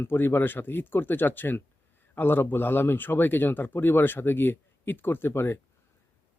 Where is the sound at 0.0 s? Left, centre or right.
Left.